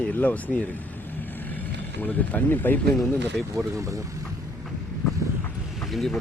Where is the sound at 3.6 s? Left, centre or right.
Centre.